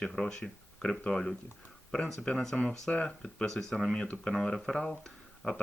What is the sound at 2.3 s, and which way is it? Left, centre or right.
Speech, centre.